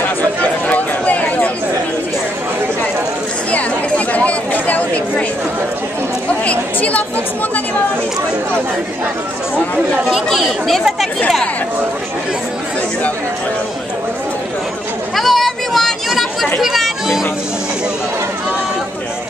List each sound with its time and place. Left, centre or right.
0.2 s chatter: left
3.5 s chatter: left
6.4 s chatter: left
10.0 s speech: centre
15.1 s chatter: centre
16.6 s a sound: centre